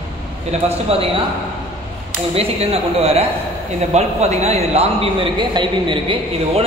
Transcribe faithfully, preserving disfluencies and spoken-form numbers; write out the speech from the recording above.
இதில் ஃபஸ்ட்டு பார்த்தீங்கன்னா உங்களுக்கு பேசிக்லேருந்து நான் கொண்டு வரேன். இந்த பல்ப் பார்த்தீங்கன்னா இது லாங் பீம் இருக்குது, ஹை பீம் இருக்குது. இது ஓ.